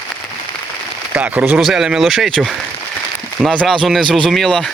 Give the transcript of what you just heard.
Так, розгрузили ми лошицю. Вона зразу не зрозуміла.